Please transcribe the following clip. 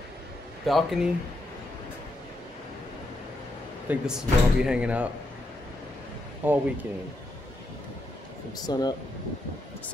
Balcony. I think this is where I'll be hanging out all weekend. From sun up.